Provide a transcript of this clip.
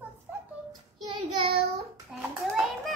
Here you go. Thank you very much.